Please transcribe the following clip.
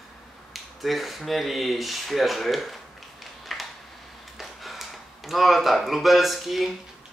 Tych chmieli świeżych. No ale tak, lubelski.